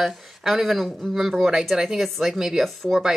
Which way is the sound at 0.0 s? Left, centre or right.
Centre.